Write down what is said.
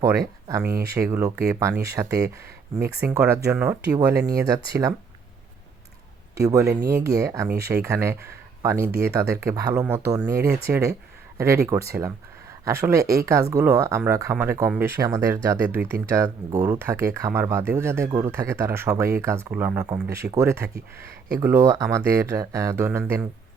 পরে আমি সেগুলোকে পানির সাথে মিক্সিং করার জন্য টিউবওয়েলে নিয়ে যাচ্ছিলাম। টিউবওয়েলে নিয়ে গিয়ে আমি সেইখানে পানি দিয়ে তাদেরকে ভালো মতো নেড়ে চেড়ে রেডি করছিলাম। আসলে এই কাজগুলো আমরা খামারে কম বেশি আমাদের যাদের 2-3টা গরু থাকে, খামার বাদেও যাদের গরু থাকে তারা সবাই এই কাজগুলো আমরা কম বেশি করে থাকি। এগুলো আমাদের দৈনন্দিন।